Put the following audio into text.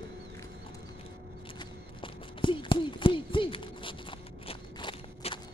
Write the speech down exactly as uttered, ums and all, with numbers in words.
T T T T.